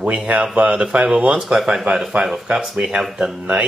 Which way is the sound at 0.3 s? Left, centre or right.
Right.